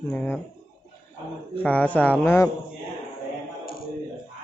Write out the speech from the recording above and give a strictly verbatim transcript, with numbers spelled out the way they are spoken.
นะครับ ขาสามนะครับ